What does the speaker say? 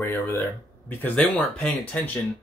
Over there because they weren't paying attention.